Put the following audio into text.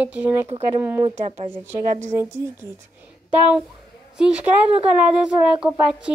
Né, que eu quero muito, rapaziada, chegar a 200 inscritos. Então, se inscreve no canal, deixa o like, compartilha.